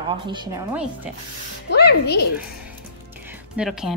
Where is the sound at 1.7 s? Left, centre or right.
Left.